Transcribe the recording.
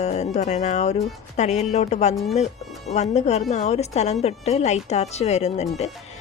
എന്താ പറയുക, ആ ഒരു തളിയലിലോട്ട് വന്ന് കയറുന്ന ആ ഒരു സ്ഥലം തൊട്ട് ലൈറ്റ് ആർച്ച് വരുന്നുണ്ട്.